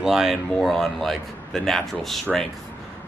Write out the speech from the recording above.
Relying more on like the natural strength.